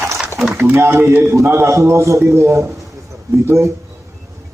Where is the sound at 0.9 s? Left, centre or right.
Right.